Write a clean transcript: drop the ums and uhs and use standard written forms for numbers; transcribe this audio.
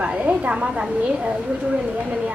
ပါတယ်။ဒါမှသာလျှင်ရိုးကျိုးတဲ့နေရာနှစ်နေရာ။